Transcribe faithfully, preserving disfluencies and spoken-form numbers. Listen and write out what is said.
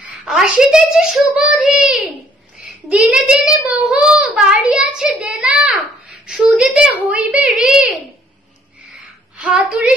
আসিতেছে শুভ দিন, দিনে দিনে বহু বাড়িয়াছে দেনা, সুদিতে হইবে ঋণ। হাতুড়ি।